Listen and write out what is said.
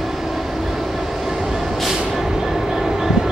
(no speech)